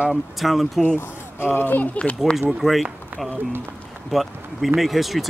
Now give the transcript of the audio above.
Talent pool. The boys were great, but we make history.